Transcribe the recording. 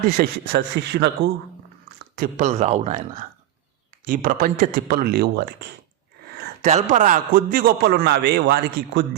సశిష్యునకు తిప్పలు రావు నాయన. ఈ ప్రపంచ తిప్పలు లేవు వారికి. తెల్పరా కొద్ది గొప్పలున్నావే వారికి కొద్ది.